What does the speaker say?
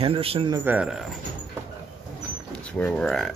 Henderson, Nevada. That's where we're at.